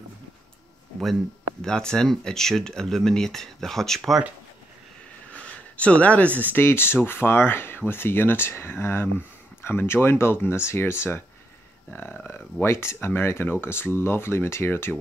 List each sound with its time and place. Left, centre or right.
1.6 s speech: centre
5.3 s a sound: centre
6.5 s speech: left